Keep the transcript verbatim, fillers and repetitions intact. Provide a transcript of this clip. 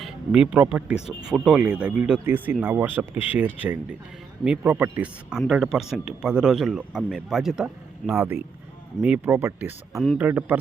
మీ properties photo లేదా video తీసి నా వాట్సాప్కి షేర్ చేయండి. మీ properties hundred percent పది రోజుల్లో అమ్మే బాధ్యత నాది. మీ properties hundred percent.